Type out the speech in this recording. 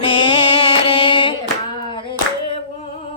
રે. મારે રેવું.